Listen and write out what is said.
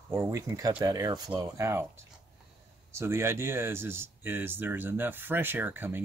or we can cut that airflow out. So the idea is there's enough fresh air coming